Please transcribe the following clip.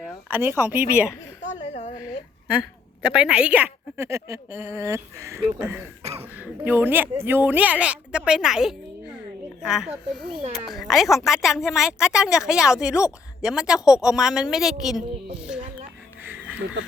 อันนี้ของพี่เบียร์ ต้นเลยเหรอวันนี้ จะไปไหนอีกอะ ดูก่อน อยู่เนี่ย อยู่เนี่ยแหละ จะไปไหน อ่ะ เป็นทุ่งนา อันนี้ของกาจังใช่ไหมกาจังอย่าเขย่าสิลูก เดี๋ยวมันจะหกออกมา มันไม่ได้กิน มือก็